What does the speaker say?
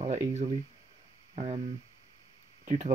Easily, due to the